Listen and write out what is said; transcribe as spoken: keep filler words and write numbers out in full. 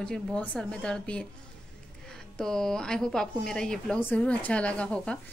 बहुत सर में दर्द भी है। तो I hope आपको मेरा ये ब्लॉग ज़रूर अच्छा लगा होगा।